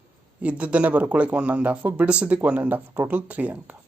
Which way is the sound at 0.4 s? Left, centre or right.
Centre.